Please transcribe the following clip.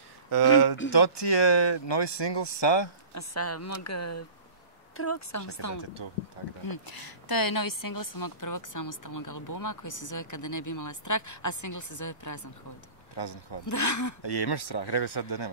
To ti je novi singl sa? Sa mog prvog samostalnog. Čekaj da te tu, tak da. To je novi singl sa mog prvog samostalnog albuma koji se zove Kada ne bi imala strah, a singl se zove Prazan hod. Prazan hod. Da. A je, imaš strah? Rekao sad da.